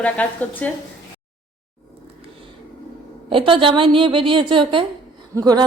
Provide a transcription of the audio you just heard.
ওরা কাজ করছে। এই তো জামাই নিয়ে বেরিয়েছে ওকে ঘোরা।